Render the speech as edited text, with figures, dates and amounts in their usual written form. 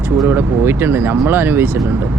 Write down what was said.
ചൂട് ഇവിടെ പോയിട്ടുണ്ട്, നമ്മൾ അനുഭവിച്ചിട്ടുണ്ട്.